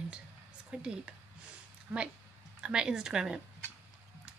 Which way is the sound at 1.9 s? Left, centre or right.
Right.